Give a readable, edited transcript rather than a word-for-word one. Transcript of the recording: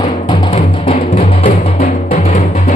(no speech)